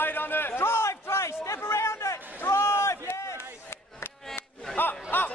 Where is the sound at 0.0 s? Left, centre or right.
Left.